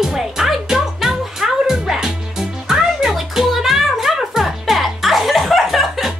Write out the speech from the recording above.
Anyway, I don't know how to rap. I'm really cool and I don't have a front back.